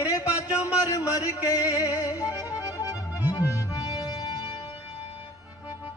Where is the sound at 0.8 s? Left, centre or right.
Left.